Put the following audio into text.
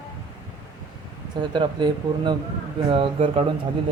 चला तर आपले हे पूर्ण गर काढून झालेलं.